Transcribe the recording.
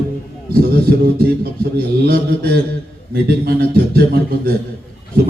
ಸದಸ್ಯರು, chief officer ಎಲ್ಲರ ಜೊತೆ ಮೀಟಿಂಗ್ ಮಾಡಿ ನಾನು ಚರ್ಚೆ ಮಾಡ್ಕೊಂಡೆ.